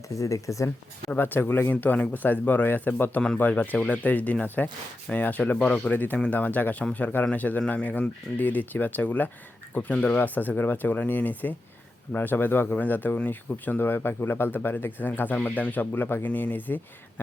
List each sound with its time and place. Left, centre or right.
0.2 s speech: left
1.1 s speech: left
1.7 s speech: left